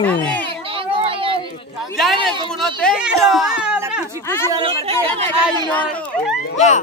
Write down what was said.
Ya, como no tengo. Ay, no. Ya.